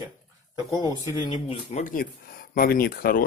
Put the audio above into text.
Такого усилия не будет. Магнит хороший.